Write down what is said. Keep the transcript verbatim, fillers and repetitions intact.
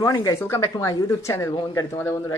Morning guys, welcome back to my YouTube channel ভ্রমণকারী। তোমাদের বন্ধুরা।